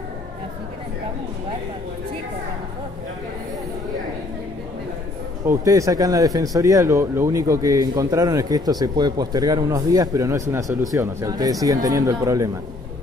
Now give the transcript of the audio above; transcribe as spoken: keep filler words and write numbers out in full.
Así que necesitamos un lugar para los chicos, para nosotros. O ustedes acá en la Defensoría lo, lo único que encontraron es que esto se puede postergar unos días, pero no es una solución. O sea, ustedes siguen teniendo el problema.